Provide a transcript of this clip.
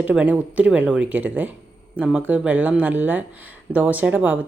എന്നിട്ട് വേണേൽ ഒത്തിരി വെള്ളം ഒഴിക്കരുത്. നമുക്ക് വെള്ളം നല്ല ദോശയുടെ പാകത്തിന്.